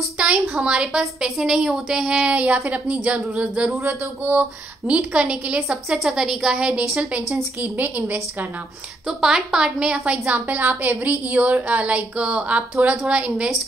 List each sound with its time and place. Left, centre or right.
0.2 s a woman's voice: centre
5.7 s a woman's voice: centre
7.6 s a woman's voice: right
9.0 s a woman's voice: centre